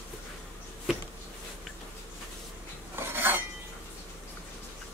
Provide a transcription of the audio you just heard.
(no speech)